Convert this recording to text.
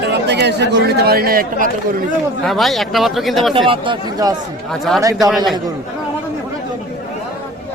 গ্রাম থেকে এসে গরু নিতে পারি না, একটা মাত্র গরু নিচ্ছি। হ্যাঁ ভাই, একটা মাত্র কিনতে পারছেন? একটা মাত্র কিনতে পারছি। আচ্ছা, আর কিনতে পারেন নাই? গরু।